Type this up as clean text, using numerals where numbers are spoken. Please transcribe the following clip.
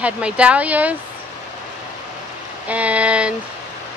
Had my dahlias and